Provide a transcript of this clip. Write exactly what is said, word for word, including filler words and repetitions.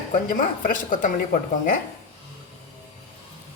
கொஞ்சமாக ஃப்ரெஷ் கொத்தமல்லி போட்டுக்கோங்க.